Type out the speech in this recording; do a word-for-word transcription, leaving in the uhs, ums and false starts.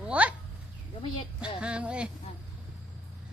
โอ้ย เดี๋ยวไม่เย็ดเออ หามเลย